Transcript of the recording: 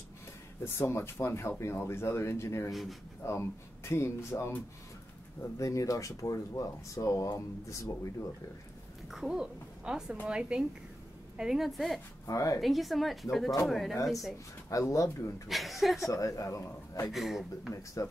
It's so much fun helping all these other engineering teams. They need our support as well. So this is what we do up here. Cool. Awesome. Well, I think that's it. All right. Thank you so much for the tour and everything. I love doing tours. So I don't know. I get a little bit mixed up.